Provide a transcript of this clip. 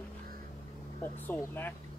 6 สูบนะ